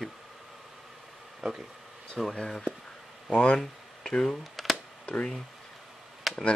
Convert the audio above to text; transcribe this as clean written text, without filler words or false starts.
Okay, so we have 1, 2, 3, and then.